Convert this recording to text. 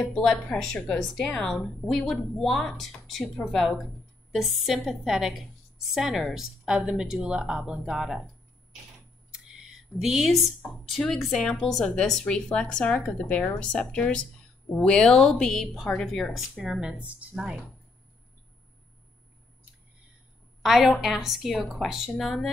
If blood pressure goes down, we would want to provoke the sympathetic centers of the medulla oblongata. These two examples of this reflex arc of the baroreceptors will be part of your experiments tonight. I don't ask you a question on